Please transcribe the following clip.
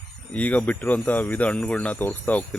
ಈಗ ಬಿಟ್ಟಿರುವಂಥ ವಿವಿಧ ಹಣ್ಣುಗಳನ್ನ ತೋರಿಸ್ತಾ ಹೋಗ್ತೀನಿ.